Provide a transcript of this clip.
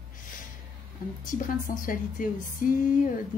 Un petit brin de sensualité aussi.